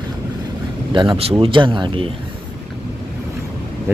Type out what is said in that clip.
Dan habis hujan lagi.